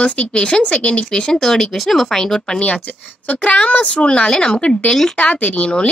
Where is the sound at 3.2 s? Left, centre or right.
Left.